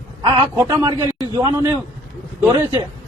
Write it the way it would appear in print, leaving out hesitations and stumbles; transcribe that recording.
આ ખોટા માર્ગે યુવાનોને દોરે છે.